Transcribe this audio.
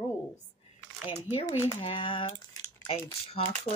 Rules. And here we have a chocolate.